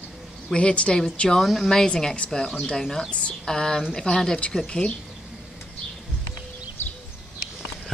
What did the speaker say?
We're here today with John, amazing expert on donuts. If I hand over to Cookie.